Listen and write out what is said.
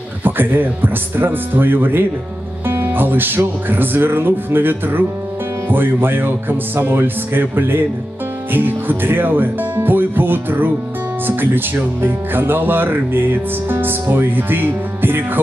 Покоряя пространство и время, алый шелк развернув на ветру, пой, мое комсомольское племя, и кудрявое, пой поутру, заключенный канала армеец, спой и ты, перекоп.